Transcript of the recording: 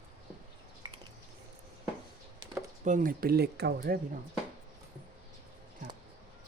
เบิ่งให้เป็นเลขเก้าเด้อพี่น้อง ครับ